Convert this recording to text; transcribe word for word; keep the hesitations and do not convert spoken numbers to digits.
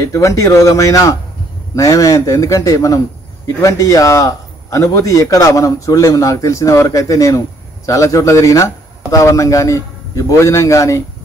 ఎటువంటి రోగమైనా నయమయ్యేంత. ఎందుకంటే మనం ఇటువంటి ఆ అనుభూతి ఎక్కడ మనం చూడలేము. నాకు తెలిసిన వరకు అయితే నేను చాలా చోట్ల తిరిగిన వాతావరణం కానీ, ఈ భోజనం కానీ.